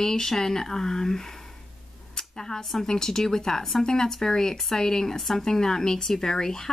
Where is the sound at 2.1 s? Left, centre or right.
Centre.